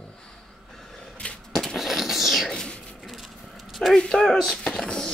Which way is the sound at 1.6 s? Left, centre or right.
Centre.